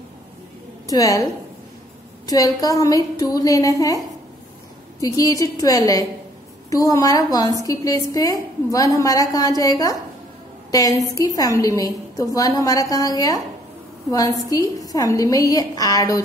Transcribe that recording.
12, 12 का हमें 2 लेना है क्योंकि ये जो 12 है, 2 हमारा वंस की प्लेस पे है, 1 हमारा कहाँ जाएगा, टेंस की फैमिली में। तो 1 हमारा कहाँ गया, वंस की फैमिली में, ये ऐड हो।